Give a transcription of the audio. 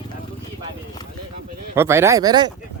โอ้ยไปได้ไปได้